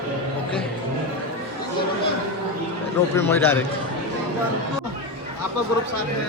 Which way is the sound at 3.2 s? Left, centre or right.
Centre.